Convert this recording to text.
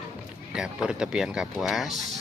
Dapur Tepian Kapuas.